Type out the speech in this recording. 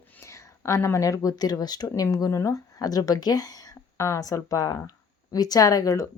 ನಮ್ಮ ಮನೆಯವ್ರಿಗೆ ಗೊತ್ತಿರುವಷ್ಟು ನಿಮಗೂ ಅದ್ರ ಬಗ್ಗೆ ಸ್ವಲ್ಪ ವಿಚಾರಗಳು.